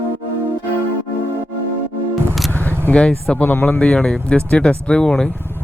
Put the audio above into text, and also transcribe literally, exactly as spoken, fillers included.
Guys, അപ്പോൾ നമ്മൾ എന്ത് ചെയ്യാണ്, just test drive പോണ്.